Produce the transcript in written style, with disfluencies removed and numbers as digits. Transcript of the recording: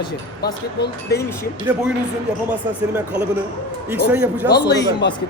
Basketbol benim işim. Bir de boyun uzun, yapamazsan senin ben kalıbını. İlk sen yapacaksın, sonra Vallahi iyiyim ben. basket.